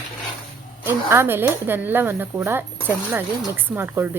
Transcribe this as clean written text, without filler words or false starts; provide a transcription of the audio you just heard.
ಆಮೇಲೆ ಇದೆಲ್ಲವನ್ನು ಕೂಡ ಚೆನ್ನಾಗಿ ಮಿಕ್ಸ್ ಮಾಡ್ಕೊಳ್ಬೇಕು.